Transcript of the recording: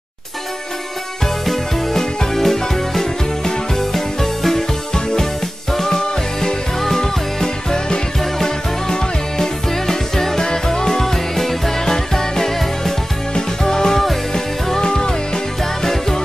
(no speech)